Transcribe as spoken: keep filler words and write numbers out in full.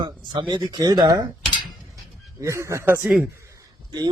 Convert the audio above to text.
سمیں دی کھیڈ آ۔ اسیں۔